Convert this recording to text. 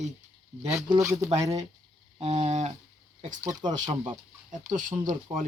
ব্যাগগুলো কিন্তু বাইরে এক্সপোর্ট করা সম্ভব, এত সুন্দর কোয়ালিটি।